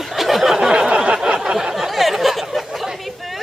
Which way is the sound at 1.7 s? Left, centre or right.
Centre.